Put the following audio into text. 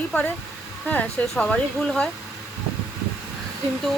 পারে, হ্যাঁ, সে সবারই ভুল হয়, কিন্তু।